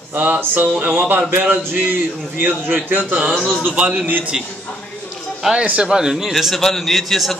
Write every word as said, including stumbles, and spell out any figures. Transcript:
Ah, são, é uma Barbera de um vinhedo de oitenta anos do Vale Uniti. Ah, esse é Vale Uniti? Esse é Vale Uniti e esse é.